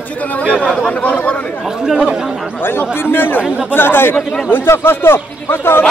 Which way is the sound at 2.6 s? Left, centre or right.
Left.